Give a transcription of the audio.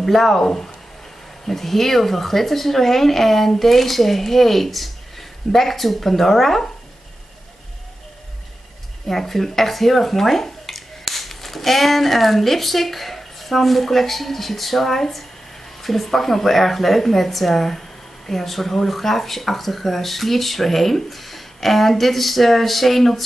Blauw met heel veel glitters er doorheen. En deze heet Back to Pandora. Ja, ik vind hem echt heel erg mooi. En een lipstick van de collectie. Die ziet er zo uit. Ik vind de verpakking ook wel erg leuk met een soort holografisch-achtige sliertjes doorheen. En dit is de C02.